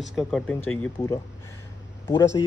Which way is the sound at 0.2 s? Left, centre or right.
Centre.